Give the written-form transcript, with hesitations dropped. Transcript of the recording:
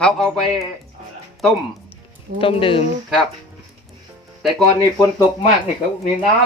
เขาเอาไป ต้ม ต้มดื่ม ครับ แต่ก่อนนี่ฝนตกมากนี่เขามีน้ำ